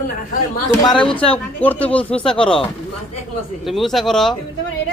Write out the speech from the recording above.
তোমারে উঁচা করতে বলছি, উঁচা করো। তুমি উঁচা করো।